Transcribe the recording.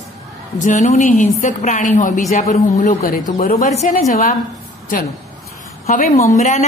જનુની હિંસક પ્રાણી હોય, બીજા પર હુમલો કરે તો, બરોબર છે ને જવાબ? ચલો, હવે મમરાના.